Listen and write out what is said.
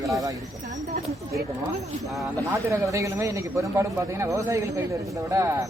தான் இருக்கணும். அந்த நாட்டு ரக விதைகளுமே இன்னைக்கு பெரும்பாலும் பார்த்தீங்கன்னா விவசாயிகள் கையில் இருக்கிறத விட.